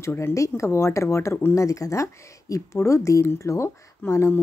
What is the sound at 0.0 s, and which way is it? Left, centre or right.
Speech, left.